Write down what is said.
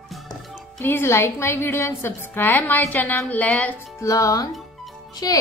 Please like my video and subscribe my channel. Let's learn shape.